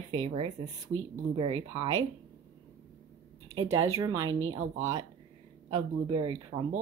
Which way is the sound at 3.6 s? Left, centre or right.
Centre.